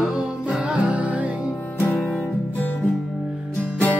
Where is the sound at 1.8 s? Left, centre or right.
Left.